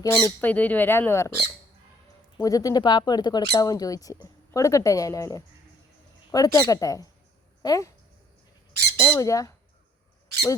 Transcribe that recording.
ഇവൻ ഇപ്പം ഇതുവരെ വരാമെന്ന് പറഞ്ഞു. പൂജത്തിന്റെ പാപ്പ എടുത്ത് കൊടുക്കാമോ ചോദിച്ച്. കൊടുക്കട്ടെ ഞാൻ അവന്? കൊടുത്തേക്കട്ടെ? ഏ ഏ പൂജ.